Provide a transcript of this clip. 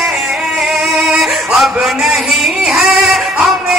अब नहीं है हमें।